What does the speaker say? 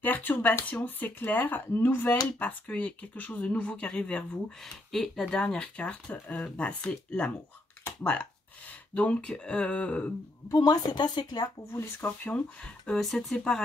Perturbation, c'est clair. Nouvelle, parce qu'il y a quelque chose de nouveau qui arrive vers vous. Et la dernière carte, c'est l'amour. Voilà. Donc, pour moi, c'est assez clair pour vous les scorpions. Cette séparation.